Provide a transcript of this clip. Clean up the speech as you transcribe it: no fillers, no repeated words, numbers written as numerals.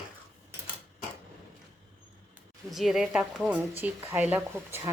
जिरे टाकून चीक खायला खूप छान.